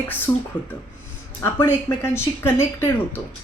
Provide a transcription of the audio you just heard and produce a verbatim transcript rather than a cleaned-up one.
एक सुख होतं, आपण एकमेकांशी कनेक्टेड होतो.